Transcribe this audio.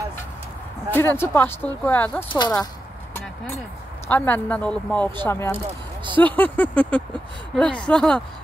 Birinci başlığı qoyardın, sonra. Nətəri? Ay məndən olub mənə oxşamayan. Su. Vəssalam.